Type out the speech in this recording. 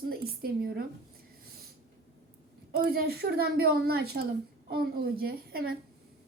Da istemiyorum. O yüzden şuradan bir onlu açalım. 10 UC hemen.